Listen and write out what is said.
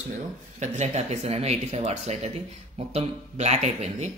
మీరు పెద్ద లైట్ ఆపేసాను నేను, 85 వాట్స్ లైట్, అది మొత్తం బ్లాక్ అయిపోయింది.